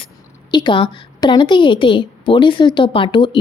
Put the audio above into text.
ఇక ప్రణతి అయితే పోలీసులతో పాటు.